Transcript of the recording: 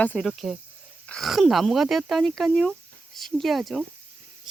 그래서 이렇게 큰 나무가 되었다니까요. 신기하죠?